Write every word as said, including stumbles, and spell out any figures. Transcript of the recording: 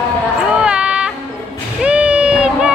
Dua, tiga.